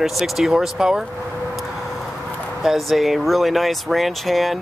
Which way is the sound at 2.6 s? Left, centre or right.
Centre.